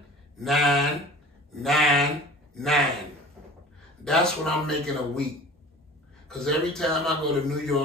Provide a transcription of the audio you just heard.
9, 9, 9. That's what I'm making a week. Because every time I go to New York,